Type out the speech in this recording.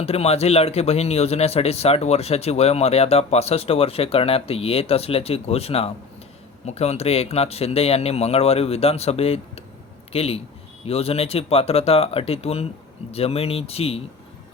मुख्यमंत्री माझी लाडकी बहीण योजनेसाठी 60 वर्षाची वयोमर्यादा 65 वर्षे करण्यात येत असल्याची घोषणा मुख्यमंत्री एकनाथ शिंदे यांनी मंगळवारी विधानसभेत केली. योजनेची पात्रता अटीतून जमिनीची.